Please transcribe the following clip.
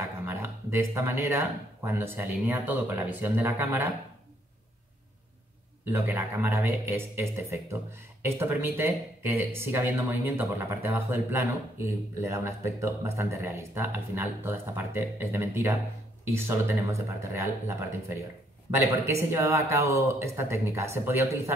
Cámara. De esta manera, cuando se alinea todo con la visión de la cámara, lo que la cámara ve es este efecto. Esto permite que siga habiendo movimiento por la parte de abajo del plano y le da un aspecto bastante realista. Al final, toda esta parte es de mentira y solo tenemos de parte real la parte inferior. Vale, ¿por qué se llevaba a cabo esta técnica? Se podía utilizar